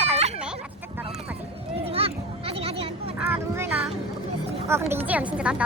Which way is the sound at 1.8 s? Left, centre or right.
Right.